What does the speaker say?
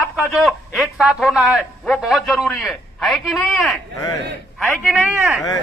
आपका जो एक साथ होना है वो बहुत जरूरी है। है कि नहीं है? है कि नहीं है?